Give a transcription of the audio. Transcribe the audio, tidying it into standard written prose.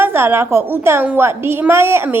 ဇာရခေါ်ဦးတန်ဦးကဒီအမရဲ့အမေ။